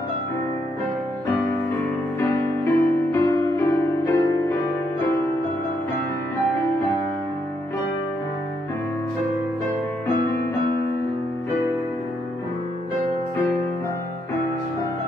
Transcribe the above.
(no speech)